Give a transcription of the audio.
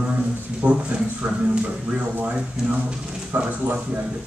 Learn book things from him, but real life, you know, if I was lucky, I'd get